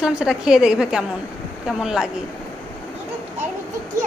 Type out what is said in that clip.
সেটা খেয়ে দেখবে কেমন কেমন লাগে। এর ভিতরে কি?